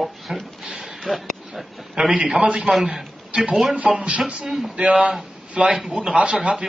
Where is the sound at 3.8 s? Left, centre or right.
Centre.